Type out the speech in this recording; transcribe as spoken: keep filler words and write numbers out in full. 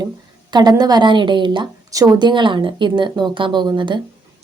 കടന്നു വരാനിടയുള്ള ചോദ്യങ്ങളാണ് ഇന്ന് നോക്കാൻ പോകുന്നത്.